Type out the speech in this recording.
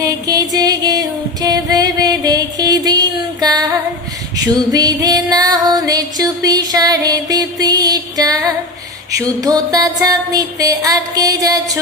থেকে জেগে উঠে ভেবে দেখি দিনকাল, সুবিধে না হলে চুপি সারে দিপিটাল, শুদ্ধতা ছাঁকনিতে আটকে যায়।